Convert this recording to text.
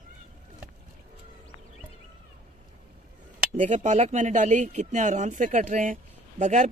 देखो पालक मैंने डाली, कितने आराम से कट रहे हैं बगैर।